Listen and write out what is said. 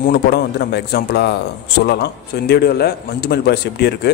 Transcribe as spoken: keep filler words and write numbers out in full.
மூணு படம் வந்து நம்ம எக்ஸாம்பிளாக சொல்லலாம். ஸோ இந்த வீடியோவில் மஞ்சும்மல் பாய்ஸ் எப்படி இருக்குது.